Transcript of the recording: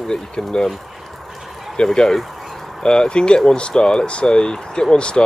That you can, if you have a go. If you can get one star, let's say get one star.